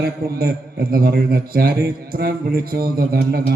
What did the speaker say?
കൊണ്ട് എന്ന് പറയുന്ന ചരിത്രം വിളിച്ചോന്ന് നല്ല.